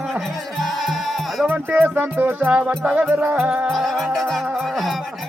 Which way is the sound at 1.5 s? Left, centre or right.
Right.